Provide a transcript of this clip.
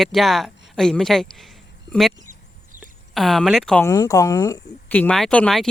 ดหญ้าเอ้ยไม่ใช่ เม็ด เมล็ดของกิ่งไม้ต้นไม้ที่